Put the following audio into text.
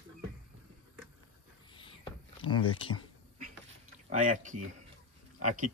Vamos ver aqui. Aí aqui. Aqui.